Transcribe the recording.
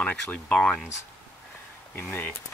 One actually binds in there.